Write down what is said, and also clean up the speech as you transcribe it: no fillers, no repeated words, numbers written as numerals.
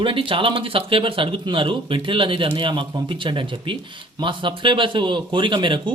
చూడండి, చాలా మంది సబ్స్క్రైబర్స్ అడుగుతున్నారు మెటీరియల్ అనేది అన్నయ్య మాకు పంపించండి అని చెప్పి. మా సబ్స్క్రైబర్స్ కోరిక మేరకు.